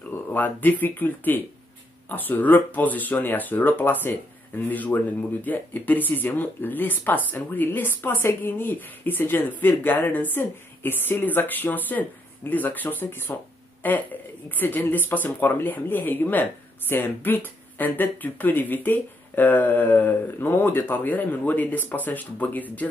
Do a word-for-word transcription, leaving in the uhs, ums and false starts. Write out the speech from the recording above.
La difficulté à se repositionner, à se replacer les joueurs المولودية et précisément l'espace. نولي l'espace اكيني يسجل في كاع نسن et c'est les actions les actions qui sont يسجل l'espace مقرب مليح مليح même c'est un but un tu peux l'éviter. Normalement دي طاويره من ولي l'espace تبقى.